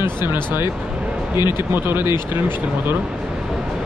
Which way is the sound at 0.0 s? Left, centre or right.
Right.